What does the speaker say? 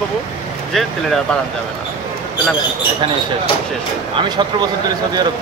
যে তাহলে এটা পাঠানো যাবে না, তাহলে আমি কি করবো? এখানে শেষ। শেষ। আমি 17 বছর ধরে সৌদি আরব।